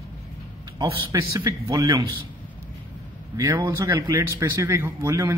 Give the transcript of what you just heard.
Of specific volumes. We have also calculated specific volume in